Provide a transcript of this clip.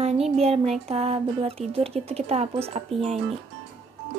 Nah, ini biar mereka berdua tidur gitu, kita hapus apinya ini.